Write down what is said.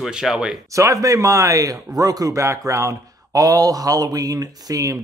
To it, shall we? So I've made my Roku background all Halloween themed.